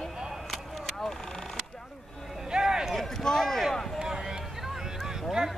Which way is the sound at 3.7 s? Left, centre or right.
Centre.